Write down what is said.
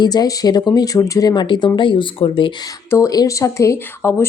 যায় সেরকমই ঝুরঝুরে মাটি তোমরা ইউজ করবে। তো এর সাথে অবশ্যই।